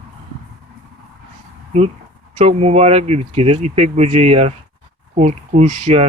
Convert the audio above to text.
Dut çok mübarek bir bitkidir. İpek böceği yer, kurt, kuş yer.